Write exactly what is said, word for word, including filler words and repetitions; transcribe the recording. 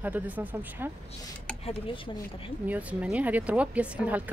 هادو des ensembles شحال؟ هذه مية وثمانين درهم. مية وثمانين. هذه trois pièces عندها.